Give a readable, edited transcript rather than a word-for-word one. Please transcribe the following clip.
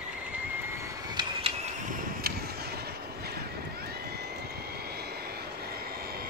(no speech)